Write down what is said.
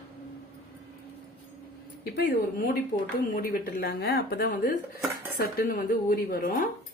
இப்போ இது ஒரு மூடி போட்டு மூடி விட்டுடலாங்க. அப்பதான் வந்து சட்டுன்னு வந்து ஊறி வரும்.